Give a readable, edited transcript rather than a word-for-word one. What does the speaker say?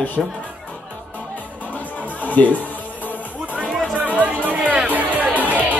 Дальше. Здесь.